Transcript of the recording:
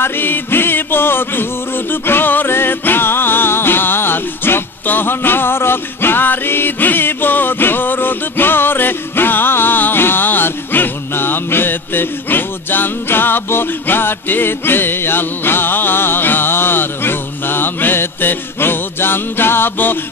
পারি দিব দুরুদ পরে তার, সপ্ত নরক পারি দিব দরুদ পরে তার। ও নামেতে ও জান যাব বাটিতে আল্লাহর, ও নামেতে ও জান যাব।